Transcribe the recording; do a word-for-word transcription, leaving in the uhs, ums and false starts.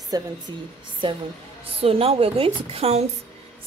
seventy-seven. So now we're going to count.